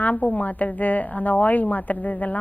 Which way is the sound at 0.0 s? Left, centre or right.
Left.